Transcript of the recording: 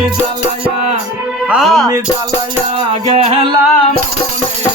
জ্বালায়া, তুমি জ্বালায়া গেলাম।